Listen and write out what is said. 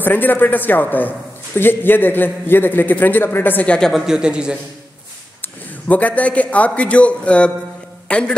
Pharyngeal apparatus क्या होता है, तो ये देख लें, ये देख लें कि फेरेंजियल अपरेटस से क्या क्या बनती होती हैं चीज़ें। वो कहता है कि आपकी जो एंड।